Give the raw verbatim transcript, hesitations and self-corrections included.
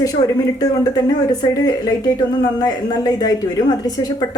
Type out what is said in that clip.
ശേഷം ഒരു മിനിറ്റ് കൊണ്ട് തന്നെ ഒരു സൈഡ് ലൈറ്റായിട്ടൊന്ന് നന്നായി നല്ല ഇതായിട്ട് വരും. അതിനുശേഷം പെട്ടെന്ന്.